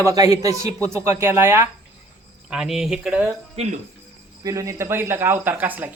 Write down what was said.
बघा, इथं शिपू चुका केला या आणि इकडं पिल्लू. पिल्लूने तर बघितलं का अवतार कसला.